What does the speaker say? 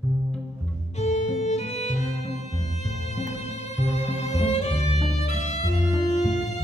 (no speech)